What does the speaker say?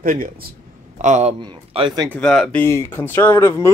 Opinions. I think that the conservative